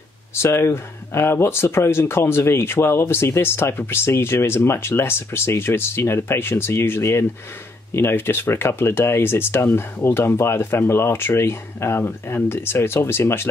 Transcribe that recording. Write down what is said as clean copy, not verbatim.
So what's the pros and cons of each? Well, obviously this type of procedure is a much lesser procedure. It's, you know, the patients are usually in, you know, just for a couple of days. It's all done via the femoral artery, and so it's obviously a much